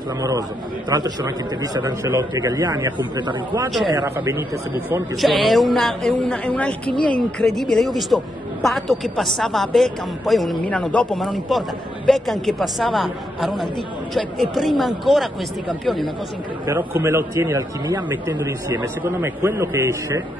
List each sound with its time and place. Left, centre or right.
0.8 s a man's voice: centre
5.2 s a woman's voice: centre
16.6 s a man's voice: centre